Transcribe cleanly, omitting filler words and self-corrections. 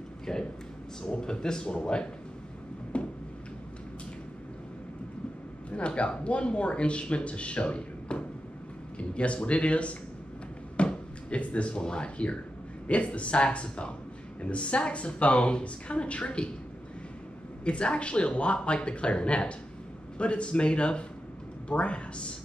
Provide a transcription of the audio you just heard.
Okay, so we'll put this one away. And I've got one more instrument to show you. Can you guess what it is? It's this one right here. It's the saxophone. And the saxophone is kind of tricky. It's actually a lot like the clarinet, but it's made of brass.